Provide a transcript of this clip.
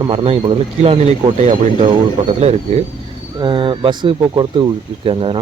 மறந்தாங்கி பக்கத்தில் கீழாநிலை கோட்டை அப்படின்ற ஊர் பக்கத்தில் இருக்குது. பஸ்ஸு போக்குவரத்து இருக்குது அங்கே. அதனால்.